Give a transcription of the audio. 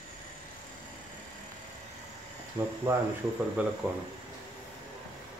نطلع نشوف البلكونة.